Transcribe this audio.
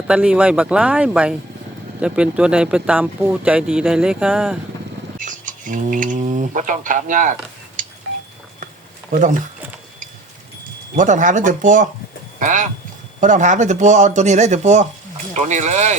ตเตอรี่ไว้บักหลายใบ จะเป็นตัวใดไปตามปู่ใจดีได้เลยค่ะ บ่ต้องถามยาก บ่ต้องถามเลยแต่ปัว ฮะ บ่ต้องถามเลยแต่ปัวเอาตัวนี้เลยแต่ปัว ตัวนี้เลย